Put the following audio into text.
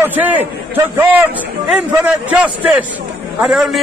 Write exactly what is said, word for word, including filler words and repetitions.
To God's infinite justice, and only.